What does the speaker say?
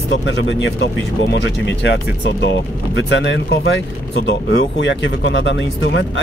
Istotne, żeby nie wtopić, bo możecie mieć rację co do wyceny rynkowej, co do ruchu, jakie wykona dany instrument, a